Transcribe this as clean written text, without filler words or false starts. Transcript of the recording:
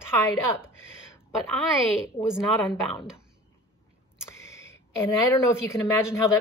tied up. But I was not unbound. And I don't know if you can imagine how that